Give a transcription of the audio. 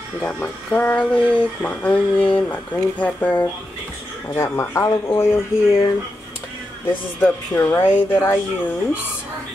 I got my garlic, my onion, my green pepper. I got my olive oil here. This is the puree that I use.